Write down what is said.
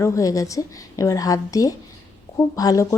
হয়ে গেছে। এবার হাত দিয়ে খুব ভালো করে।